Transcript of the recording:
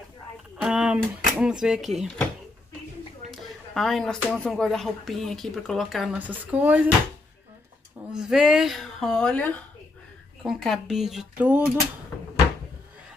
Vamos ver aqui. Ai, nós temos um guarda-roupinha aqui pra colocar nossas coisas. Vamos ver, olha, com cabide e tudo.